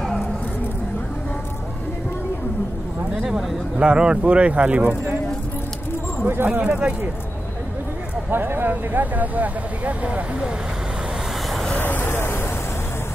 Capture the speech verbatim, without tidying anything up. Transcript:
ल रोड पुरै खाली भयो।